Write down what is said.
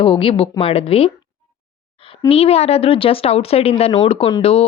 ಹೋಗಿ ಬುಕ್ ಮಾಡಿದ್ವಿ. ನೀವು ಯಾರಾದರೂ ಜಸ್ಟ್ ಔಟ್ಸೈಡಿಂದ ನೋಡಿಕೊಂಡು.